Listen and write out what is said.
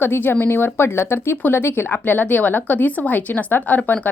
कधी जमिनीवर पडलं तर ती फुलं देखील आपल्याला देवाला कधीच व्हायची नसतात, अर्पण.